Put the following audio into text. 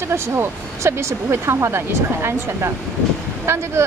这个时候设备是不会碳化的，也是很安全的。当这个。